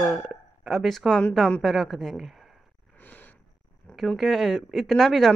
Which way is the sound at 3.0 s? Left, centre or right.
Left.